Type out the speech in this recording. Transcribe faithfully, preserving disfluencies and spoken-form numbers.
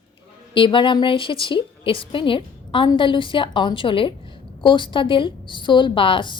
এবার আমরা এসেছি স্পেনের আন্দালুসিয়া অঞ্চলের কোস্তা দেল সোল বাস।